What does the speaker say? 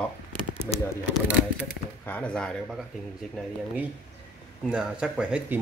Bây giờ thì học online chắc cũng khá là dài đấy các bác ạ. Tình hình dịch này thì em nghĩ là chắc phải hết kỳ.